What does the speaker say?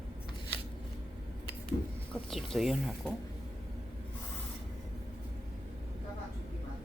껍질도 연하고.